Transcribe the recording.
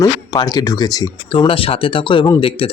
পার্কে ঢুকেছি। তোমরা সাথে থাকো এবং দেখতে থাকো।